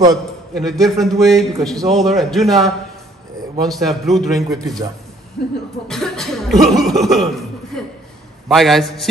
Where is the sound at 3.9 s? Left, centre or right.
Centre.